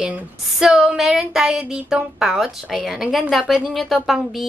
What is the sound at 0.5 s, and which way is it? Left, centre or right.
A woman's voice, centre.